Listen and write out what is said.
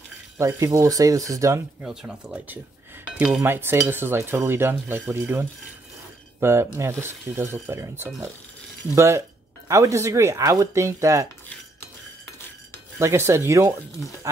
Like, people will say this is done. Here, I'll turn off the light too. People might say this is like totally done. Like, what are you doing? But yeah, this actually does look better in sunlight. But I would disagree. I would think that, like I said, you don't.